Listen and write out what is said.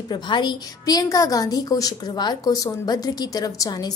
प्रभारी प्रियंका गांधी को शुक्रवार को सोनभद्र की तरफ जाने।